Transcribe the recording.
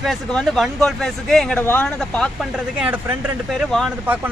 ஃபேஸுக்கு வந்து one goal ஃபேஸுக்கு எங்களோட வாகனத்தை பார்க் பண்ணுறதுக்கு என்னோட ஃப்ரெண்ட் ரெண்டு பேர் வாகனத்தை பார்க் பண்ண.